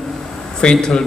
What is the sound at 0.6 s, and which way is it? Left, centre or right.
Speech, centre.